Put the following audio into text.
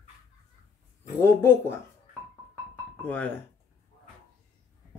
Robot quoi. Voilà.